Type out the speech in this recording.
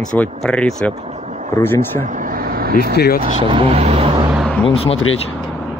Свой прицеп. Грузимся. И вперед. Сейчас будем смотреть.